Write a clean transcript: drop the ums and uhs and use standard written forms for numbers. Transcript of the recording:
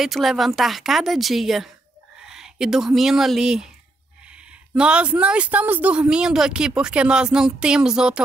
Levantar cada dia e dormindo ali. Nós não estamos dormindo aqui porque nós não temos outra.